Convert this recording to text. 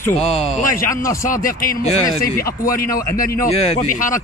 الله يجعلنا صادقين مخلصين في اقوالنا واعمالنا وفي حركة.